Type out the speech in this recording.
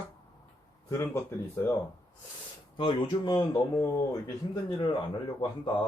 들은 것들이 있어요. 요즘은 너무 이게 힘든 일을 안 하려고 한다.